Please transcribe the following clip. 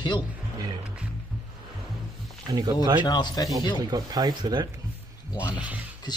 Hill. Yeah. And he got paid. Lord Charles Fatty Hill. Obviously got paid for that. Wonderful. Because